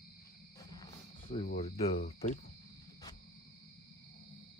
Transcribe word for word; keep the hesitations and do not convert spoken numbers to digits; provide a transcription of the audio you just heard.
See what it does, people.